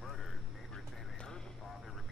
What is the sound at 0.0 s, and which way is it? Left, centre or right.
Vehicle, centre.